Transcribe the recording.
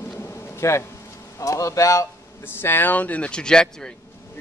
Okay, all about the sound and the trajectory.